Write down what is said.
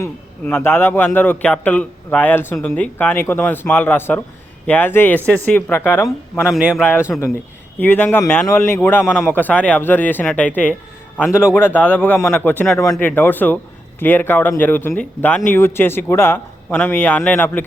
దాదాపు అందరూ క్యాపిటల్ రాయాల్సి ఉంటుంది, కానీ కొంతమంది స్మాల్ రాస్తారు. As a SSC ప్రకారం మనం నేమ్ రాయాల్సి ఉంటుంది. ఈ విధంగా మాన్యువల్ని కూడా మనం ఒకసారి అబ్జర్వ్ చేసినట్టయితే అందులో కూడా దాదాపుగా మనకు వచ్చినటువంటి డౌట్స్ క్లియర్ కావడం జరుగుతుంది. దాన్ని యూజ్ చేసి కూడా మనం ఈ ఆన్లైన్ అప్లికేషన్.